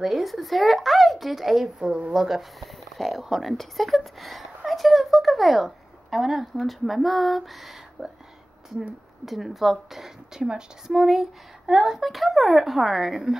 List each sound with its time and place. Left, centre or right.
0.0 s a woman's voice: centre
1.8 s a woman's voice: centre
2.6 s a woman's voice: centre
9.2 s a woman's voice: centre
11.0 s a woman's voice: centre